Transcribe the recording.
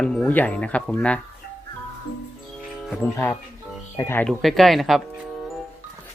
หมูใหญ่นะครับผมนะ เดี๋ยวผมพา ไปถ่ายดูใกล้ๆนะครับ